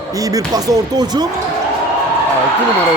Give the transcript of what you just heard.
İyi bir pas, orta hücum. 6 numara.